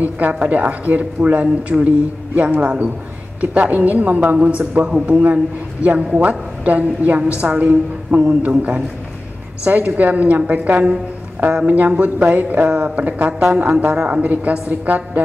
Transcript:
Amerika pada akhir bulan Juli yang lalu. Kita ingin membangun sebuah hubungan yang kuat dan yang saling menguntungkan. Saya juga menyampaikan menyambut baik pendekatan antara Amerika Serikat dan